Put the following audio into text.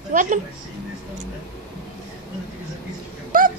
Ладно.